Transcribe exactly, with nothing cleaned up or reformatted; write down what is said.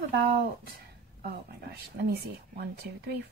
About, oh my gosh, let me see. One, two, three,